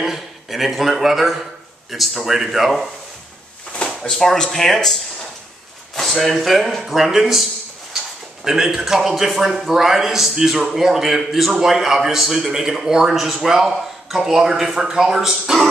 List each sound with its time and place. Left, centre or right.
0.0 s speech: centre
3.7 s drawer open or close: left
4.1 s speech: centre
8.5 s a man's voice: centre